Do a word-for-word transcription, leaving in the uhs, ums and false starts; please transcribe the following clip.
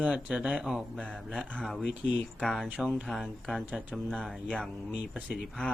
อจะได้ออกแบบและหาวิธีการช่องทางการจัดจำหน่ายอย่างมีประสิทธิภาพ